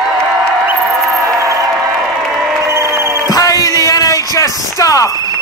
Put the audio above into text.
Pay the NHS staff.